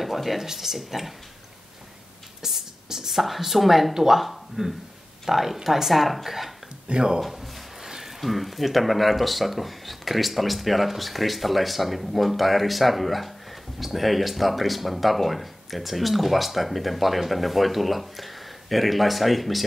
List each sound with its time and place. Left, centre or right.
0.0 s a sound: centre
0.5 s speech: centre
2.4 s writing: centre
3.1 s speech: centre
3.9 s speech: centre
5.2 s speech: centre
6.9 s speech: right
7.2 s speech: centre